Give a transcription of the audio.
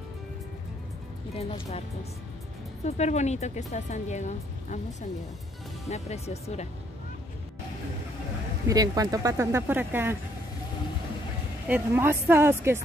Miren los barcos. Súper bonito que está San Diego. Amo San Diego. Una preciosura. Miren cuánto pato anda por acá. Hermosos que